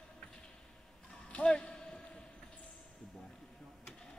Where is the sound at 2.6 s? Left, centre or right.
Centre.